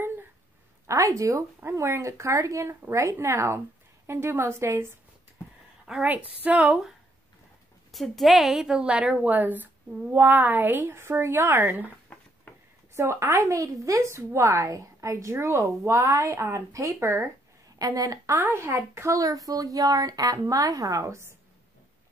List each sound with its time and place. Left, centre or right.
0.8 s a woman's voice: right
6.0 s a woman's voice: right
7.9 s a woman's voice: centre; by 11.9 s right
12.1 s a sound: centre
12.5 s a sound: left
12.9 s a woman's voice: right
17.7 s a woman's voice: right
18.4 s a woman's voice: right
19.1 s a woman's voice: right